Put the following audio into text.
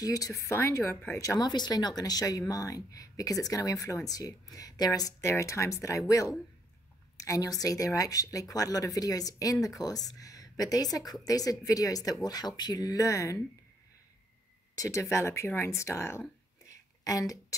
You to find your approach. I'm obviously not going to show you mine because it's going to influence you. There are times that I will, and you'll see there are actually quite a lot of videos in the course, but these are videos that will help you learn to develop your own style and